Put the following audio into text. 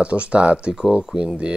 Statico, quindi.